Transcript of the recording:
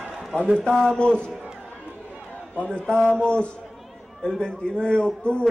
Cuando estábamos el 29 de octubre.